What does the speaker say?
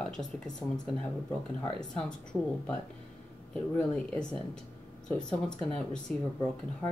Just because someone's going to have a broken heart. It sounds cruel, but it really isn't. So if someone's going to receive a broken heart,